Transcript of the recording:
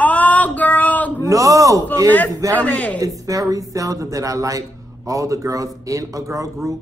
All girl groups. No, it's very seldom that I like all the girls in a girl group.